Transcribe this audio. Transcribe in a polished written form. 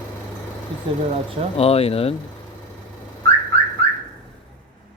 Bir sefer aça. Aynen.